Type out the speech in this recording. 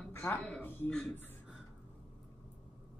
Hot peas.